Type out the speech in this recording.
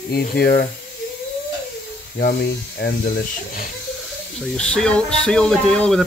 Easier, yummy, and delicious. So you seal the deal with a